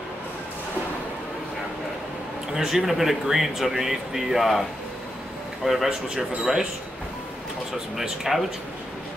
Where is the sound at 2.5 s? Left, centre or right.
Centre.